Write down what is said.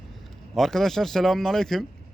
Arkadaşlar selamünaleyküm.